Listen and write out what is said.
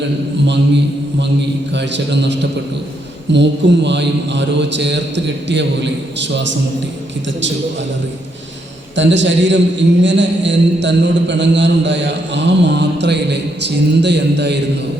മങ്ങി മങ്ങി കാഴ്ചകൾ നഷ്ടപ്പെട്ടു. മൂക്കും വായും ആരോ ചേർത്ത് കെട്ടിയ പോലെ ശ്വാസം മുട്ടി കിതച്ചു അലറി. തന്റെ ശരീരം ഇങ്ങനെ തന്നോട് പിണങ്ങാനുണ്ടായ ആ മാത്രയിലെ ചിന്ത എന്തായിരുന്നു?